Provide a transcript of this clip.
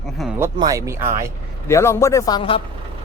รถใหม่มีอาย เดี๋ยวลองเบิ้ลได้ฟังครับ